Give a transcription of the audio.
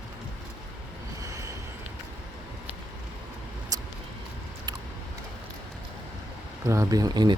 Grabe ang init.